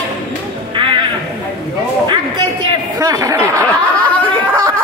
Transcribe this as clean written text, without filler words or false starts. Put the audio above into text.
Ah, che.